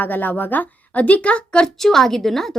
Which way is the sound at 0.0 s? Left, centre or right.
Left.